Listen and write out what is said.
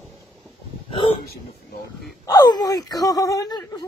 Oh my god!